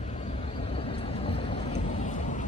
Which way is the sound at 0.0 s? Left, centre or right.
Centre.